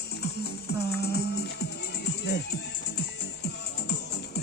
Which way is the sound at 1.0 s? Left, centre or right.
Left.